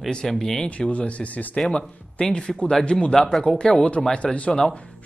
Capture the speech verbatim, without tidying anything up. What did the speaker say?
esse ambiente, usam esse sistema, têm dificuldade de mudar para qualquer outro mais tradicional.